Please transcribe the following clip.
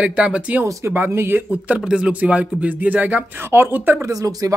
रिक्ताएं बची हैं उसके बाद में ये उत्तर प्रदेश लोक सेवा आयोग को भेज दिया जाएगा और उत्तर प्रदेश लोक सेवा।